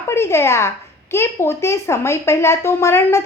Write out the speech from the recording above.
પડી ગયા કે પોતે સમય પહેલાં તો મરણ નથી.